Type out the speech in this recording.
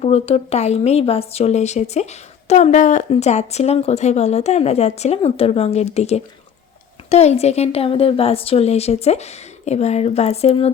পুরো তো টাইমেই বাস চলে এসেছে। তো আমরা যাচ্ছিলাম কোথায় বলো তো? আমরা যাচ্ছিলাম উত্তরবঙ্গের দিকে। তো এই যেখানটা আমাদের বাস চলে এসেছে। এবার বাসের মধ্যে।